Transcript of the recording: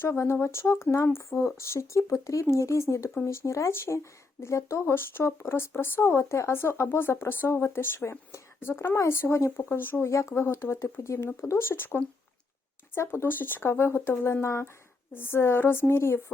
Що ви новачок, нам в шитті потрібні різні допоміжні речі для того, щоб розпрасовувати або запрасовувати шви. Зокрема, я сьогодні покажу, як виготовити подібну подушечку. Ця подушечка виготовлена з розмірів.